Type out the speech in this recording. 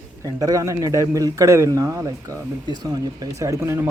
Enter గానే నేను direct milk కడే వెళ్ళినా, లైక్ మిల్క్ తీసుకుందాం అని చెప్పి సైడ్కు నేను.